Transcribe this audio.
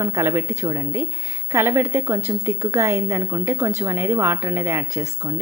కలబెట్టి చూడండి. కలబెడితే కొంచెం తిక్కుగా అయింది అనుకుంటే కొంచెం అనేది వాటర్ అనేది యాడ్ చేసుకోండి.